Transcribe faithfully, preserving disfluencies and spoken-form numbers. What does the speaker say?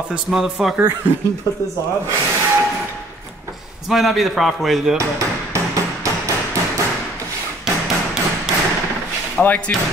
This motherfucker and put this on. This might not be the proper way to do it, but I like to.